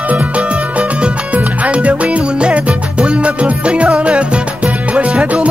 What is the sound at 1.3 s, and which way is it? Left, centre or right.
Music, right.